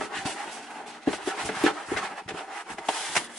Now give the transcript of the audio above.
(no speech)